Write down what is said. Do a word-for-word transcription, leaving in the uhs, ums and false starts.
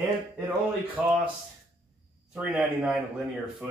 And it only costs three ninety-nine a linear foot.